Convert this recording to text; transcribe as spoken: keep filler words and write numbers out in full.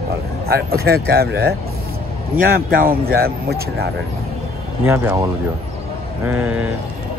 अखे कामले न्या प्याउम जा मुछ नारायण। न्या प्याउल जो। ए।